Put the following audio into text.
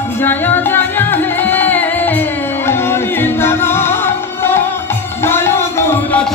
জয় জয় হে Nityananda জয় Gour.